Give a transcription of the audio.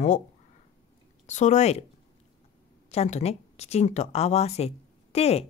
を揃える。ちゃんとね、きちんと合わせて。